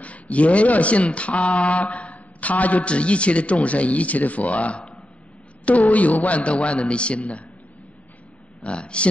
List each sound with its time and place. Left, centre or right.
0.0 s speech: left
8.6 s speech: left